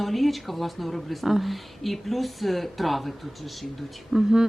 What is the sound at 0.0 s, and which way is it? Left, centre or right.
Speech, centre.